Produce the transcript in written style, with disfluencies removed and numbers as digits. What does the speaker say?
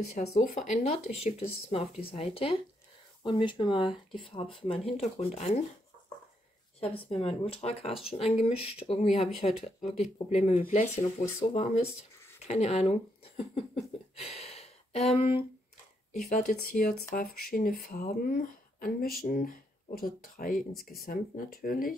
Bisher so verändert. Ich schiebe das jetzt mal auf die Seite und mische mir mal die Farbe für meinen Hintergrund an. Ich habe jetzt mir meinen Ultracast schon angemischt. Irgendwie habe ich heute wirklich Probleme mit Bläschen, obwohl es so warm ist. Keine Ahnung. Ich werde jetzt hier zwei verschiedene Farben anmischen. Oder drei insgesamt natürlich.